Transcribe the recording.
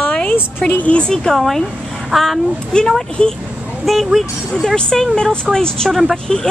Eyes, pretty easygoing. You know what? They're saying middle school age children, but he